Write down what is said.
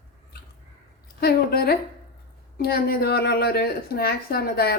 Hi കൂട്ടുകാരെ, ഞാൻ ഇതുപോലുള്ളൊരു സ്നാക്സാണ്.